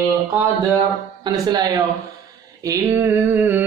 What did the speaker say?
ഖദ്ർ. മനസ്സിലായോ?